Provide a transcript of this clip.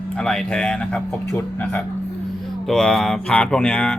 อะไหล่แท้นะครับ ครบชุดนะครับ ตัว part พวกนี้